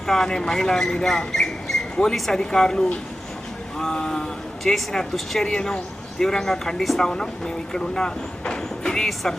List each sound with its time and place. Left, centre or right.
0.1 s speech: centre
7.1 s speech: centre